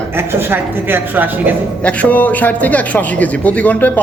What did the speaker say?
160 থেকে 180 কেজি। 160 থেকে 180 কেজি প্রতি ঘন্টায়।